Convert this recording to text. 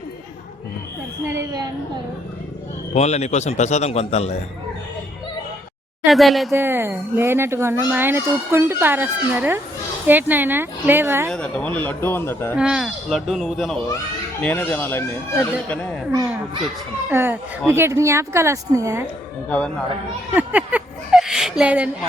దర్శనాలు ఇవి అంటున్నారు. ఫోన్లో నీకోసం ప్రసాదం కొంతానులే. ప్రసాదాలు అయితే లేనట్టుగా ఉన్నాయి. మా ఆయన తూపుకుంటూ పారేస్తున్నారు. ఏటి నాయన, లేవా? లేదట, ఓన్లీ లడ్డు ఉందట. లడ్డు నువ్వు తినవు, నేనే తినాలన్నీ. అందుకనే వచ్చాను. మీకు ఎటు జ్ఞాపకాలు వస్తున్నాయా? ఇంకా అవన్నీ అడగ. లేదండి.